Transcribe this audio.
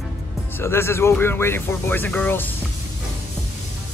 So this is what we've been waiting for, boys and girls.